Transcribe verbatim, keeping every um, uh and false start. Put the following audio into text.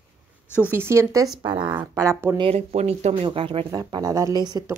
suficientes para, para poner bonito mi hogar, ¿verdad? Para darle ese toque.